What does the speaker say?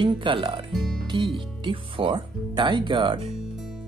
Pink color, T, T for tiger.